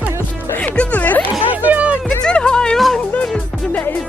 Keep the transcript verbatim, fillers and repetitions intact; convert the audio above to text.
Kızım ya bütün hayvanlar üstüne.